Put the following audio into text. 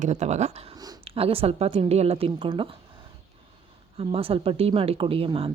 ಅವಾಗ. ಹಾಗೆ ಸ್ವಲ್ಪ ತಿಂಡಿ ಎಲ್ಲ ತಿಂದ್ಕೊಂಡು, ಅಮ್ಮ ಸ್ವಲ್ಪ ಟೀ ಮಾಡಿ ಕೊಡಿ ಅಮ್ಮ.